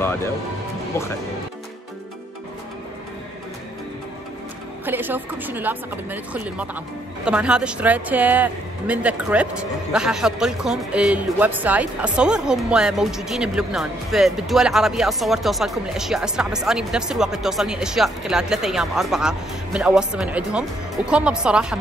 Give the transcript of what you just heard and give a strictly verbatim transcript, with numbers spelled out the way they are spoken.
وبخل. خلي اشوفكم شنو لابسه قبل ما ندخل للمطعم. طبعا هذا اشتريته من The Crypt، راح أحط لكم ال website. اتصور هم موجودين بلبنان، فبالدول العربية اتصور توصلكم الأشياء أسرع، بس اني بنفس الوقت توصلني الأشياء خلال ثلاث أيام أربعة من أوصي من عندهم. وكم بصراحة.